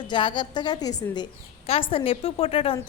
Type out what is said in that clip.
జాగ్రత్తగా తీసింది. కాస్త నొప్పి పుట్టడంతో.